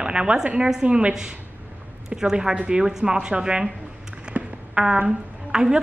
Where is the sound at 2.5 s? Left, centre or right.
Right.